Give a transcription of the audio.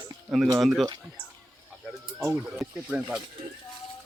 అందుకో అందుకో. అవును. ఎప్పుడైనా కాదు.